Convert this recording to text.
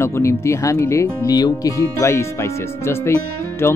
को निम्ति हामीले लियौँ केही ड्राई स्पाइसेस जस्तै।